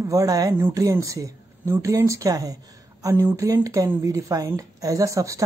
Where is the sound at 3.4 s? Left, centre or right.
Right.